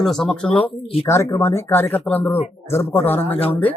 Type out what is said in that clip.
సమక్షంలో ఈ కార్యక్రమాన్ని కార్యకర్తలందరూ జరుపుకోవడం ఆనందంగా ఉంది.